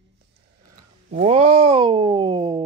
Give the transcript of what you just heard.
Wow.